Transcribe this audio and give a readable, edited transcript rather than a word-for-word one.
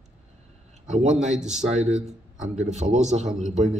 I one night decided I'm going to פארלאז זיך on Ribbono.